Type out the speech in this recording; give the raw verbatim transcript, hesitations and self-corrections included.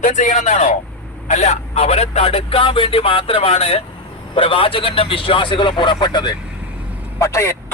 യുദ്ധം ചെയ്യണമെന്നാണോ? അല്ല, അവരെ തടുക്കാൻ വേണ്ടി മാത്രമാണ് പ്രവാചകനും വിശ്വാസികളും പുറപ്പെട്ടത്. പക്ഷെ.